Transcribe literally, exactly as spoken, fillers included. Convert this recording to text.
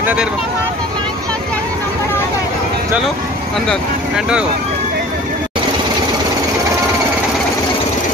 कितना देर? चलो अंदर एंटर हो।